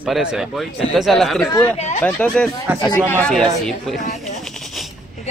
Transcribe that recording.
Parece, va. Entonces a las tripudas, va, entonces así, sí, así pues.